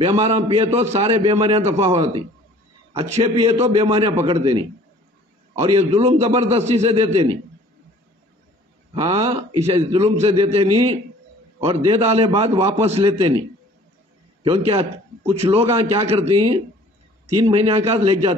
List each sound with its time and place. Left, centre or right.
0.0 s a man's voice: centre
9.0 s a man's voice: centre
14.7 s a man's voice: centre
17.4 s a man's voice: centre